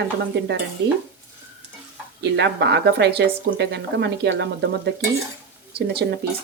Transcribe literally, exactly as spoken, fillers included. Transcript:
ఎంతమంది తింటారండి? ఇలా బాగా ఫ్రై చేసుకుంటే కనుక మనకి అలా ముద్ద ముద్దకి చిన్న చిన్న పీస్.